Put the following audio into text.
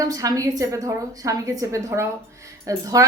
স্বামীকে চেপে ধরো, স্বামীকে চেপে ধরাও, ধরা।